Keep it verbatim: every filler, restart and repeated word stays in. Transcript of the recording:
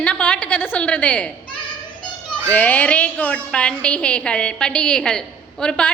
என்ன பாட்டு கதை சொல்றது? வெரி குட், பண்டிகைகள். பண்டிகைகள் ஒரு பாட்டு.